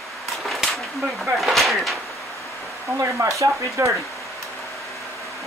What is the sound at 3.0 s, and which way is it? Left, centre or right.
Speech, right.